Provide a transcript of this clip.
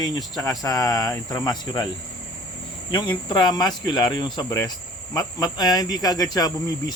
Tsaka sa intramuscular. Yung intramuscular, yung sa breast, hindi kagad siya bumibisa.